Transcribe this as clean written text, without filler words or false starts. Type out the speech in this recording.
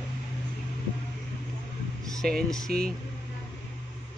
CNC.